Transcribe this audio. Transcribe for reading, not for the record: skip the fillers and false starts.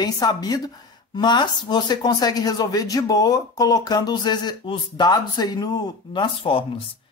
Bem sabido, mas você consegue resolver de boa colocando os dados aí nas fórmulas.